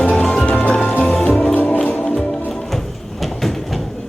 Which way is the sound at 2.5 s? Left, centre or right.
Centre.